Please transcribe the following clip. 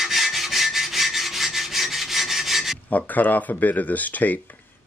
I'll cut off a bit of this tape.